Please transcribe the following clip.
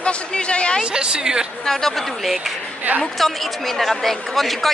Was het nu, zei jij? 6 uur. Nou, dat bedoel ik. Ja. Daar moet ik dan iets minder aan denken, want je kan